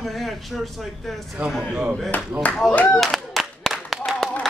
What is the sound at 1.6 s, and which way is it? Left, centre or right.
Speech, centre.